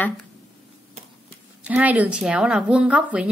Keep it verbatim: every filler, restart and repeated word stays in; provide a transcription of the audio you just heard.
Hai đường chéo là vuông góc với nhau.